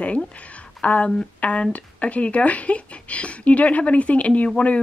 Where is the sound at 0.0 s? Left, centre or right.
Left.